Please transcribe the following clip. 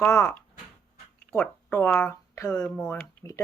ก็ กดตัวเทอร์โมมิเต